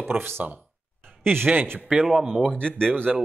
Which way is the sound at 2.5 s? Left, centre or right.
Centre.